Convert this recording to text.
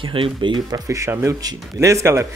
Ranho Bale pra fechar meu time, beleza, galera?